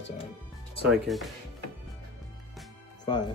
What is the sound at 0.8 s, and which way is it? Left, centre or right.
Speech, centre.